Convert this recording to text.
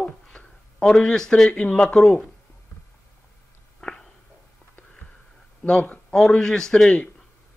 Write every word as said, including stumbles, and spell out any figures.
Enregistrer une macro. Donc, enregistrer.